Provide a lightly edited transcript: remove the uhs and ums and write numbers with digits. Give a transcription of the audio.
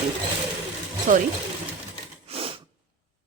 Sorry.